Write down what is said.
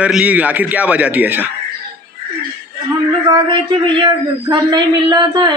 घर ली, आखिर क्या वजह थी ऐसा? हम लोग आ गए थे भैया, घर नहीं मिल रहा था।